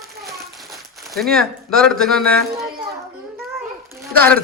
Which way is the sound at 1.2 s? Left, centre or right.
Centre.